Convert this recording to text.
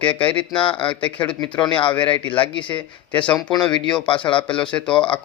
કે કઈ રીતના તે ખેડૂત મિત્રોને આ વેરાયટી લાગી છે તે સંપૂર્ણ વિડીયો પાછળ આપેલો છે. તો.